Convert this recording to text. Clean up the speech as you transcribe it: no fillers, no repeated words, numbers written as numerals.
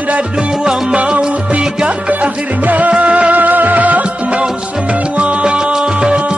Sudah dua mau tiga, akhirnya mau semua.